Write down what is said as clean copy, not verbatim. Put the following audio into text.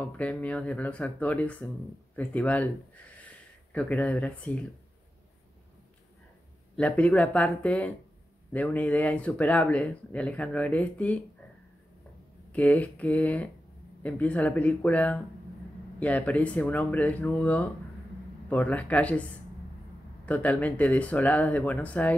Premios de los actores en un festival, creo que era de Brasil. La película parte de una idea insuperable de Alejandro Agresti, que es que empieza la película y aparece un hombre desnudo por las calles totalmente desoladas de Buenos Aires.